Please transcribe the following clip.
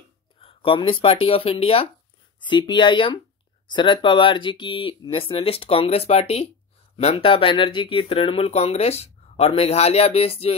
Communist Party of India, CPIM, Sharad Pawar ji की nationalist Congress party, Mamata Banerjee की तृणमूल कांग्रेस और Meghalaya based जो